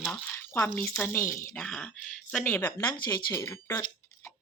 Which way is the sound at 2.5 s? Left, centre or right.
Left.